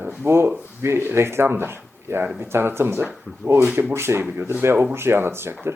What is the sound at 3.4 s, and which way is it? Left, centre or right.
Speech, left.